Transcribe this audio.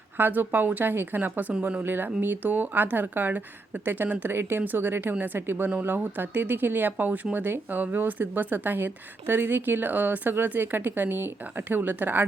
हा जो पाऊच आहे खणापासून बनवलेला, मी तो आधार कार्ड, त्याच्यानंतर ATMs वगैरे ठेवण्यासाठी बनवला होता. ते देखील या पाऊचमध्ये व्यवस्थित बसत आहेत. तरी देखील सगळंच एका ठिकाणी ठेवलं तर.